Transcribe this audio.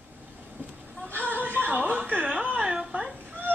好可爱哦，白痴。